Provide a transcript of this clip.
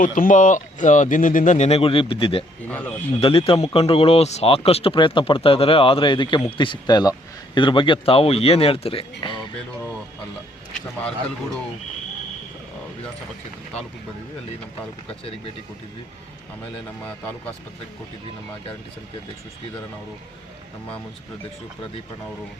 ತುಂಬ ದಿನದಿಂದ ನೆನೆಗುದಿ ಬಿದ್ದಿದೆ. ದಲಿತ ಮುಖಂಡರುಗಳು ಸಾಕಷ್ಟು ಪ್ರಯತ್ನ ಪಡ್ತಾ ಇದ್ದಾರೆ, ಆದರೆ ಇದಕ್ಕೆ ಮುಕ್ತಿ ಸಿಗ್ತಾ ಇಲ್ಲ. ಇದ್ರ ಬಗ್ಗೆ ತಾವು ಏನು ಹೇಳ್ತೀರಿ? ಬೇಲೂರು ಅಲ್ಲ, ನಮ್ಮ ಅರಕಲಗೂಡು ವಿಧಾನಸಭಾ ಕ್ಷೇತ್ರ ತಾಲೂಕಿಗೆ ಬಂದಿದ್ವಿ. ಅಲ್ಲಿ ನಮ್ಮ ತಾಲೂಕು ಕಚೇರಿಗೆ ಭೇಟಿ ಕೊಟ್ಟಿದ್ವಿ. ಆಮೇಲೆ ನಮ್ಮ ತಾಲೂಕು ಆಸ್ಪತ್ರೆಗೆ ಕೊಟ್ಟಿದ್ವಿ. ನಮ್ಮ ಗ್ಯಾರಂಟಿ ಸಮಿತಿ ಅಧ್ಯಕ್ಷರು ಶ್ರೀಧರನ್ ಅವರು, ನಮ್ಮ ಮುನ್ಸಿಪಲ್ ಅಧ್ಯಕ್ಷರು ಪ್ರದೀಪಣ್ಣ ಅವರು.